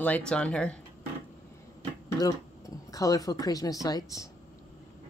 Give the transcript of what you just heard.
Lights on her. Little colorful Christmas lights.